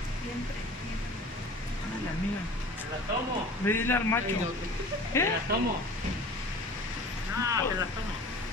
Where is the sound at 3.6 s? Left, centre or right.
Centre.